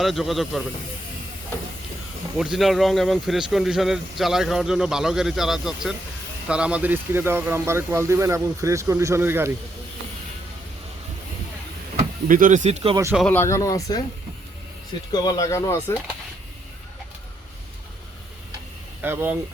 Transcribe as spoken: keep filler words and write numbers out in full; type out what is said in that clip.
যোগাযোগ করবেন। অরিজিনাল রং এবং ফ্রেশ কন্ডিশনের চালায় খাওয়ার জন্য ভালো গাড়ি চালা চাচ্ছেন, তারা আমাদের স্ক্রিনে দেওয়া নাম্বারে কল দিবেন। এবং ফ্রেশ কন্ডিশনের গাড়ি, ভিতরে সিট কভার সহ লাগানো আছে, সিট কভার লাগানো আছে এবং।